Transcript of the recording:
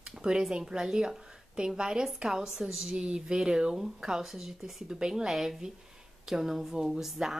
Por exemplo, ali, ó, tem várias calças de verão, calças de tecido bem leve, que eu não vou usar.